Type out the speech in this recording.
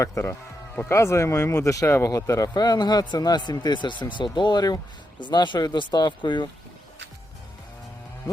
Трактора. Показуємо йому дешевого терафенга, ціна 7700 доларів з нашою доставкою.